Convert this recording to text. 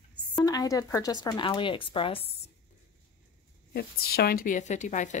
This one I did purchase from AliExpress. It's showing to be a 50 by 50.